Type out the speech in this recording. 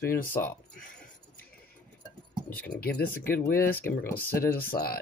Spoon of salt. I'm just going to give this a good whisk and we're going to set it aside.